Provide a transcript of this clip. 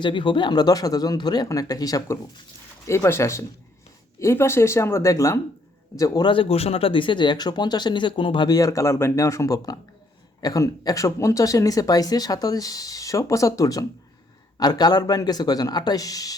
যাবি হবে। আমরা 10,000 জন ধরে এখন একটা হিসাব করব। এই পাশে আসেন, এই পাশে এসে আমরা দেখলাম যে ওরা যে ঘোষণাটা দিছে যে 150-এর নিচে কোনোভাবেই আর কালার ব্লাইন্ড নেওয়া সম্ভব না। এখন 150-এর নিচে পাইছে 2775 জন, আর কালার ব্লাইন্ড গেছে কয়জন? 28।